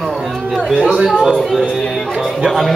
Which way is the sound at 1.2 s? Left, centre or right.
Centre.